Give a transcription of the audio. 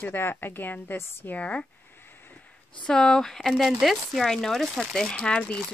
Do that again this year. So, and then this year I noticed that they had these